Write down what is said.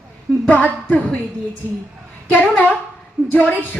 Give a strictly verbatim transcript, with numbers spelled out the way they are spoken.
বাধ্য হয়ে দিয়েছি, কেননা জ্বরের।